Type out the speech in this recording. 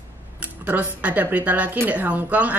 Terus ada berita lagi di Hong Kong.